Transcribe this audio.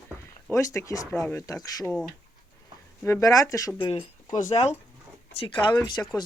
Ось такі справи. Так що вибирати, щоб козел цікавився козелом.